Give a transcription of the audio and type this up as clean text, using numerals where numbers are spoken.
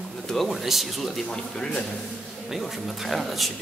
那德国人洗漱的地方也就是这样，没有什么太大的区别。